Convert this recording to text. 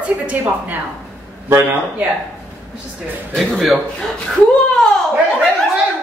Take the tape off now. Right now? Yeah. Let's just do it. Big reveal. Cool! Hey, hey, wait,